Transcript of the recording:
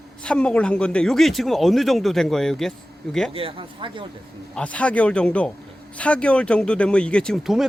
삽목을 한 건데, 이게 지금 어느 정도 된 거예요, 이게? 이게 한 4개월 됐습니다. 아, 4개월 정도? 4개월 정도 되면 이게 지금 도매